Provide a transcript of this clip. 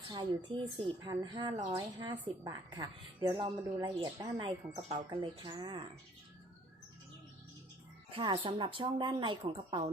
คาอยู่ที่ 4,550 บาทค่ะ เดี๋ยวเรามาดูรายละเอียดด้านในของกระเป๋ากันเลยค่ะ ค่ะสำหรับช่องด้านในของกระเป๋า